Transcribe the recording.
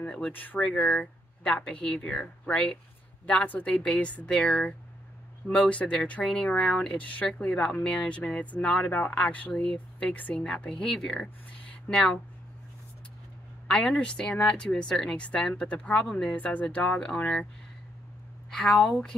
That would trigger that behavior, right? That's what they base their most of their training around. It's strictly about management. It's not about actually fixing that behavior. Now, I understand that to a certain extent, but the problem is, as a dog owner, how can